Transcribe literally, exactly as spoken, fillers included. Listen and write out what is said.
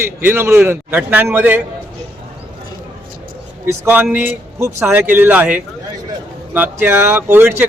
ही नम्र विनंती. घटनांमध्ये इस्कॉननी खूप सहाय्य केलेलं आहे. मागच्या कोविडच्या.